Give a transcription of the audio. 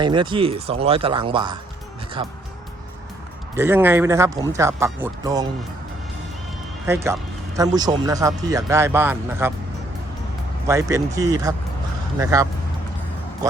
ในเนื้อที่ 200 ตารางวานะครับ เดี๋ยวยังไงนะครับ ผมจะปักหมุดลง ให้กับท่านผู้ชมนะครับ ที่อยากได้บ้านนะครับ ไว้เป็นที่พัก นะครับ ก่อน